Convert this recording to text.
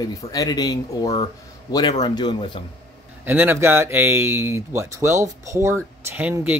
Maybe for editing or whatever I'm doing with them. And then I've got a, what, 12 port, 10 gig.